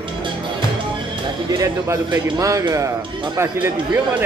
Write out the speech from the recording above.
Aqui direto do Bar do Pé de Manga, uma partida de Gil, Manel.